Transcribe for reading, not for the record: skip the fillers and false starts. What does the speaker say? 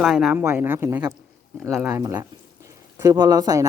ลายน้ำไวนะครับ เห็นไหมครับ ละลายหมดแล้ว คือพอเราใส่